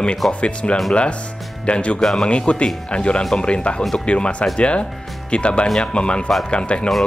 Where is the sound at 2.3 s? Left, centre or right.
Left.